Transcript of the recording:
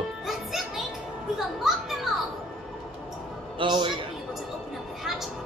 That's it, Link. We've unlocked them all. Oh, we should be able to open up the hatch.